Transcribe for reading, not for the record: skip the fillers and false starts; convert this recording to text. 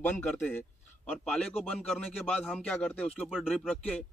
बंद करते हैं और पाले को बंद करने के बाद हम क्या करते हैं, उसके ऊपर ड्रिप रख के।